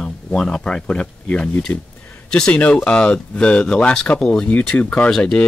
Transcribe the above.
one I'll probably put up here on YouTube. Just so you know, the last couple of YouTube cars I did.